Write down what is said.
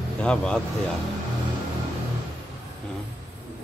क्या बात है यार। हाँ।